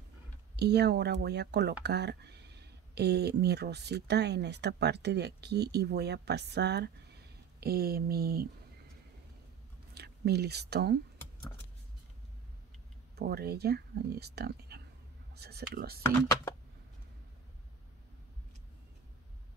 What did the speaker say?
Y ahora voy a colocar mi rosita en esta parte de aquí y voy a pasar mi listón por ella. Ahí está, miren. Vamos a hacerlo así.